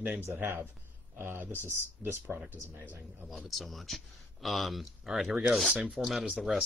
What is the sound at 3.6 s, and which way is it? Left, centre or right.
Speech, centre.